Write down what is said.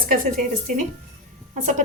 ಗಸಗಸೆ ಸೇರಿಸ್ತೀನಿ. ಒಂದು ಸ್ವಲ್ಪ.